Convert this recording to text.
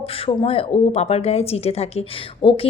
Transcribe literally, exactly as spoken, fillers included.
সময় ও পাপার গায়ে চিটে থাকে। ওকে।